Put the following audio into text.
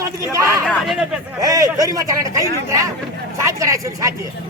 வந்துக்கிறீங்க? மரியாதை பேசுங்க. ஏய், பெரியமா தலையில கை நீட்டுற. சாத்தி கடை சாத்தி.